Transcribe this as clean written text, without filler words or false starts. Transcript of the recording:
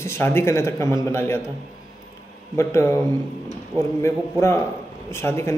से शादी करने तक का मन बना लिया था। बट और मेरे को पूरा शादी करने।